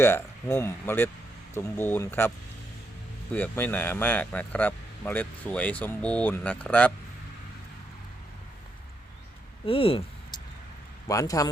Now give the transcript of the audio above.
งุ่มเมล็ดสมบูรณ์ครับ เปลือกไม่หนามากนะครับ เมล็ดสวยสมบูรณ์นะครับ หวานฉ่ำ